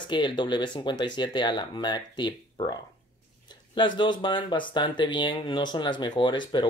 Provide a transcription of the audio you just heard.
Que el W57 a la MagTip Pro. Las dos van bastante bien, no son las mejores, pero